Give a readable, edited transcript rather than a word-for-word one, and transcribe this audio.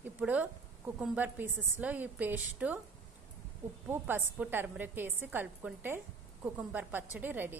ఇప్పుడు కుకుంబర్ పీసెస్లో ఈ పేస్టు, ఉప్పు, పసుపు, టర్మరిక్ వేసి కలుపుకుంటే కుకుంబర్ పచ్చడి రెడీ.